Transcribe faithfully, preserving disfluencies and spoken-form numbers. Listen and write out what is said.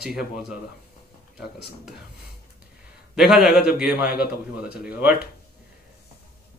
है बहुत ज़्यादा, क्या कर सकते हैं, देखा जाएगा जब गेम आएगा तभी पता चलेगा। बट।